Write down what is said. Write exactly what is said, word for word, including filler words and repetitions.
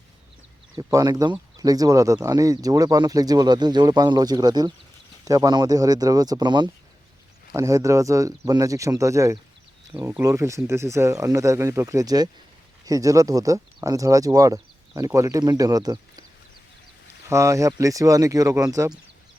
हे पान एकदम फ्लेक्झिबल राहतात आणि जेवढे पानं फ्लेक्झिबल राहतील, जेवढे पानं लवचिक राहतील, त्या पानामध्ये हरितद्रव्याचं प्रमाण आणि हरितद्रव्याचं बनण्याची क्षमता जी आहे, क्लोरोफिल सिंथेसिस आहे, अन्न तयार करण्याची प्रक्रिया जी आहे, हे जलद होतं आणि झाडाची वाढ आणि क्वालिटी मेंटेन राहतं. हा ह्या प्लेसिवा आणि क्युरोक्रॉनचा.